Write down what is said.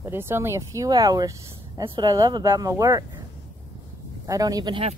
But it's only a few hours. That's what I love about my work. I don't even have